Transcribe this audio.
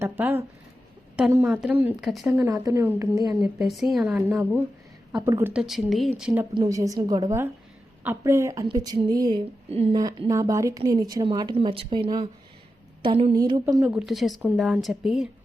తప్ప తను మాత్రం ఖచ్చితంగా నాతోనే ఉంటుంది అని చెప్పేసి అలా అన్నావు. అప్పుడు గుర్తొచ్చింది చిన్నప్పుడు నువ్వు చేసిన గొడవ. అప్పుడే అనిపించింది నా భార్యకి నేను ఇచ్చిన మాటను మర్చిపోయినా తను నీ రూపంలో గుర్తు చేసుకుందా అని చెప్పి.